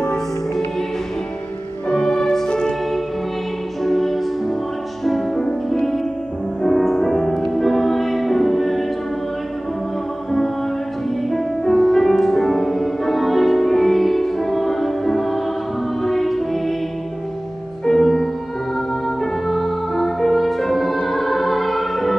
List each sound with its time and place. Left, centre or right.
1.9 s music: left
3.8 s music: centre
11.2 s music: centre
17.8 s music: centre